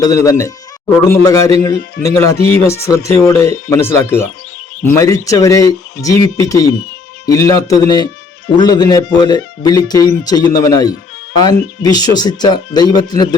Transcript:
തന്നെ. തുടർന്നുള്ള കാര്യങ്ങൾ നിങ്ങൾ അതീവ ശ്രദ്ധയോടെ മനസ്സിലാക്കുക. മരിച്ചവരെ ജീവിപ്പിക്കുകയും ഇല്ലാത്തതിനെ ഉള്ളതിനെ പോലെ വിളിക്കുകയും ചെയ്യുന്നവനായി താൻ വിശ്വസിച്ച ദൈവത്തിന്റെ.